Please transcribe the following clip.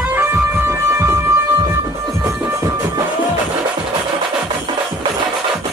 (no speech)